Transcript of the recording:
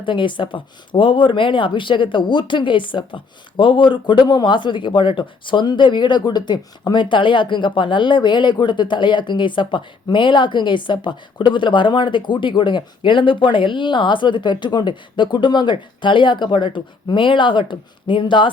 ஏசப்பா. ஒவ்வொரு மேலேயும் அபிஷேகத்தை ஊற்றுங்க ஏசப்பா. ஒவ்வொரு குடும்பமும் ஆசீர்வதிக்கப்படட்டும். சொந்த வீடை கொடுத்து அம்மை தலையாக்குங்கப்பா. நல்ல வேலை கொடுத்து தலையாக்குங்க ஏசப்பா. மேலாக்குங்க ஏசப்பா. குடும்பத்தில் வருமானத்தை கூட்டி கொடுங்க. இழந்து போன எல்லா ஆசீர்வாதத்தை பெற்றுக்கொண்டு இந்த குடும்பங்கள் தலையாக்கப்படட்டும், மேலாகட்டும். நீ இந்த.